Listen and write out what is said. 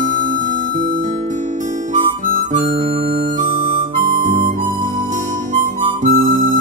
(no speech)